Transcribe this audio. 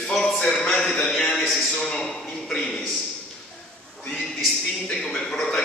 Forze Armate italiane si sono in primis distinte come protagoniste.